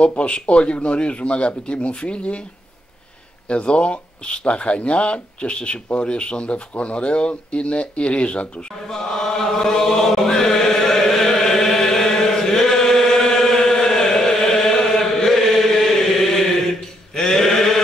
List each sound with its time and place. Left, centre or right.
0.0 s speech: left
3.4 s speech: left
8.9 s chant: centre
17.1 s sheep: centre